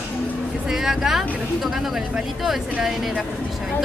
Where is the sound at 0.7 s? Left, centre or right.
Centre.